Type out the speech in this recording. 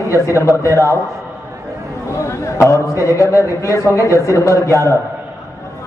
Jersey number 13 out और उसके जगह में रिप्लेस होंगे जर्सी नंबर 11।